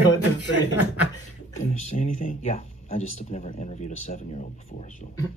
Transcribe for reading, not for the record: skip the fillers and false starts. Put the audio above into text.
What to say? Can you say anything? Yeah, I just have never interviewed a 7-year-old before, so.